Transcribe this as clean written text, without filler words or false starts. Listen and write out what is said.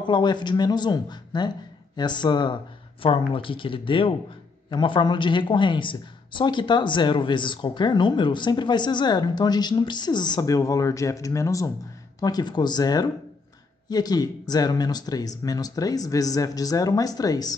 Calcular o f de menos 1, né? Essa fórmula aqui que ele deu é uma fórmula de recorrência. Só que tá 0 vezes qualquer número, sempre vai ser 0. Então, a gente não precisa saber o valor de f de menos 1. Então, aqui ficou 0, e aqui 0 menos 3, menos 3, vezes f de 0 mais 3.